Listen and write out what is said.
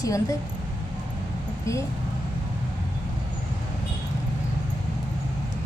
வந்து ஊற்றி.